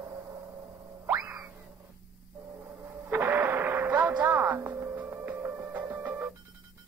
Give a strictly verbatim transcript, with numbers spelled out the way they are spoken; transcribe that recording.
Well done.